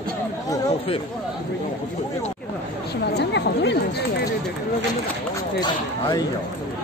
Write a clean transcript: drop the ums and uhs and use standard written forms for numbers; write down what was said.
往后退了，往后退。是吧？咱这好多人都去了。对。哎呦。